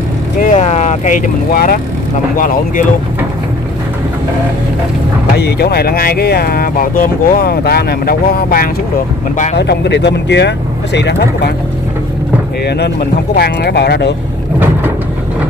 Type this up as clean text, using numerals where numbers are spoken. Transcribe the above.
Cái cây cho mình qua đó là mình qua lộ bên kia luôn. Tại vì chỗ này là ngay cái bờ tôm của người ta này, mình đâu có ban xuống được. Mình ban ở trong cái địa tôm bên kia nó xì ra hết các bạn, thì nên mình không có ban cái bờ ra được.